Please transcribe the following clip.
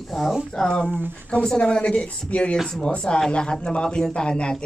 Ikaw, kamusta naman ang naging experience mo sa lahat ng mga pinuntahan natin?